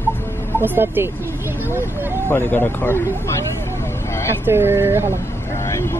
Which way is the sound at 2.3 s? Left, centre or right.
Left.